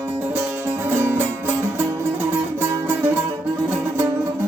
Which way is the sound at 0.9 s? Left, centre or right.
Right.